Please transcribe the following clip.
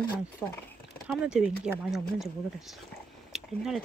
맛있어. 사람들이 왜 인기가 많이 없는지 모르겠어. 옛날에.